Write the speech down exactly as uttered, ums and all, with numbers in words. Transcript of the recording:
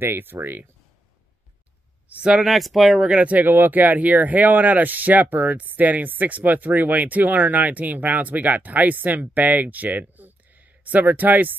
Day three. So the next player we're going to take a look at here, hailing out of Shepherd, standing six foot three, weighing two hundred nineteen pounds, we got Tyson Bagent. So for Tyson,